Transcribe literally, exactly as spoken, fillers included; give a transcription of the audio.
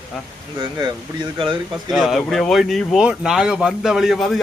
இங்க எங்க இப்படி எதுக்கால பஸ்? அப்படியே போய் நீ போ, நாங்க வந்த வழியை பார்த்து.